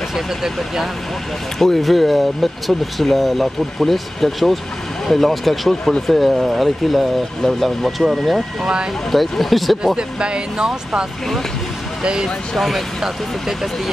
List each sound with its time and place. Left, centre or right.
0.1 s speech: centre
1.6 s speech: centre
6.3 s speech: centre
9.1 s speech: centre
9.9 s speech: right
12.5 s speech: centre
13.0 s speech: centre